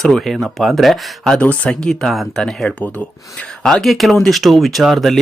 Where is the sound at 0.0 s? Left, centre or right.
Centre.